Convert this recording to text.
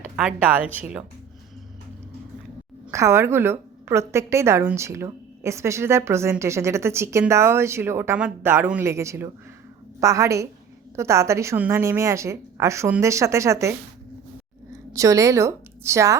আর ডাল ছিল। খাবারগুলো প্রত্যেকটাই দারুণ ছিল, স্পেশালি তার প্রেজেন্টেশন, যেটাতে চিকেন দেওয়া হয়েছিল, ওটা আমার দারুণ লেগেছিলো। পাহাড়ে তো তাড়াতাড়ি সন্ধ্যা নেমে আসে, আর সন্ধ্যের সাথে সাথে চলে এলো চা।